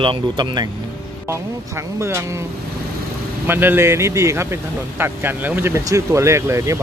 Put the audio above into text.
ลองดูตำแหน่ง ของผังเมือง มันดาเลย์นี่ดีครับเป็นถนนตัดกันแล้วมันจะเป็นชื่อตัวเลขเลยนี่